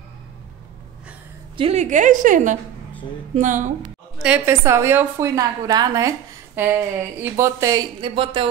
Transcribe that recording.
Desliguei, Xena? Não. Ei, pessoal, e eu fui inaugurar, né? E botei.